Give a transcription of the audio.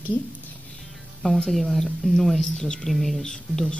Aquí vamos a llevar nuestros primeros dos